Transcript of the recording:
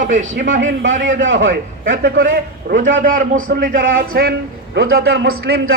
সীমাহীন বাড়িয়ে দেওয়া হয়। এতে করে রোজাদার মুসল্লি যারা আছেন, রোজাদার মুসলিম যারা।